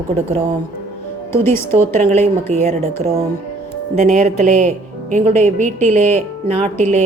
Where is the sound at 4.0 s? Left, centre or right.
Right.